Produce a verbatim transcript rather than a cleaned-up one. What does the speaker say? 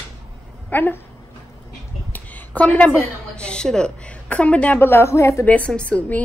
I know. Comment down below. Shut up. Comment down below who has the best swimsuit. Me.